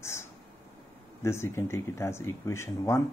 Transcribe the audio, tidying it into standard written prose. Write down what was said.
This you can take it as equation 1.